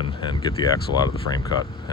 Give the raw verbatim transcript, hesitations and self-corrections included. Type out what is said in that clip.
And get the axle out of the frame cut.